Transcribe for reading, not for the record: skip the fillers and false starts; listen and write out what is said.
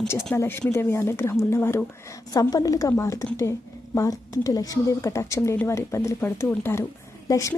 చేసిన లక్ష్మీదేవి అనుగ్రహం ఉన్నవారు సంపన్నులుగా మారుతుంటే లక్ష్మీదేవి కటాక్షం లేని వారు ఇబ్బందులు పడుతూ ఉంటారు. లక్ష్మీ.